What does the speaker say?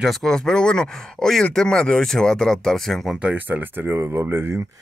Muchas cosas, pero bueno, hoy el tema de hoy se va a tratar, se dan cuenta, ahí está el estéreo de doble DIN.